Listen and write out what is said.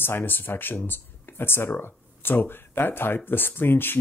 Sinus infections, etc. So that type, the spleen qi